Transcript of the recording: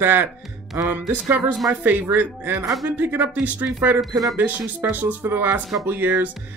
That. This cover's my favorite, and I've been picking up these Street Fighter pinup issue specials for the last couple years.